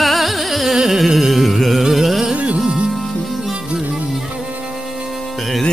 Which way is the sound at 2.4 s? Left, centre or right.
Right.